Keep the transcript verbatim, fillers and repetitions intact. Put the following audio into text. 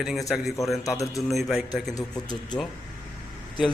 চাকরি করেন, তাদের জন্য এই বাইকটা কিন্তু প্রযোজ্য। তেল।